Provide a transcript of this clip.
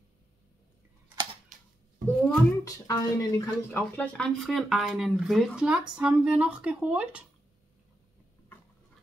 Und einen, den kann ich auch gleich einfrieren, einen Wildlachs haben wir noch geholt.